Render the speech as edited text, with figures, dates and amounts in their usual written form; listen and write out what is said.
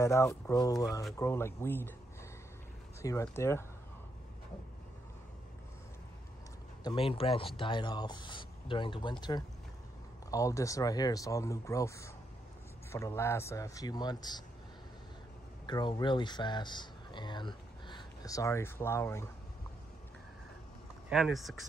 Out, grow like weed. See right there? The main branch died off during the winter. All this right here is all new growth for the last few months. Grow really fast and it's already flowering. And it's